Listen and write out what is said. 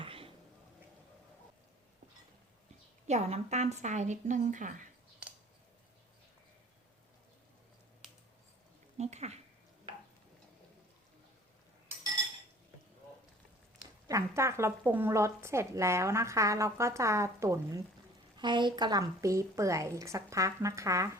หยอดน้ำตาลทรายนิดนึงค่ะ นี่ค่ะ หลังจากเราปรุงรสเสร็จแล้วนะคะ เราก็จะตุ๋น ให้กะหล่ำปีเปื่อยอีกสักพักนะคะ